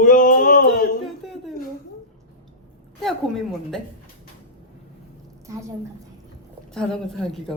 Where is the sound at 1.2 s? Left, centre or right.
Centre.